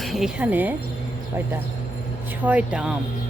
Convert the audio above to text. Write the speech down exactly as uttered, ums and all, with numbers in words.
এখানে কয়টা? ছয়টা আম।